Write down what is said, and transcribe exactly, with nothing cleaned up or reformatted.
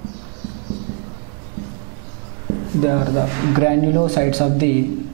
They are the granulocytes of the.